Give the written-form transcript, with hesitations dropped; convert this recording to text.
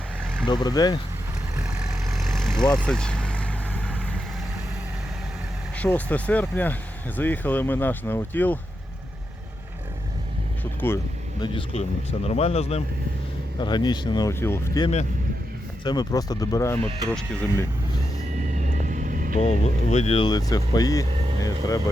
Добрий день. 26 серпня. Заїхали ми наш наутіл. Шуткую, не дискуємо, все нормально з ним. Органічний наутіл в темі. Це ми просто добираємо трошки землі. Бо виділили це в паї і треба.